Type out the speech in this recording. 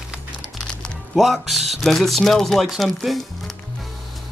Wax, does it smells like something?